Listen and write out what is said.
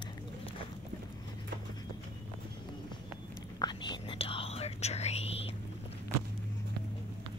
I'm in the Dollar Tree.